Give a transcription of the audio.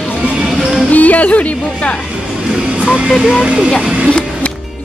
Iya lu dibuka. 1, 2, 3.